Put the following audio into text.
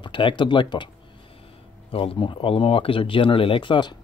Protected, like, but all the Milwaukees are generally like that.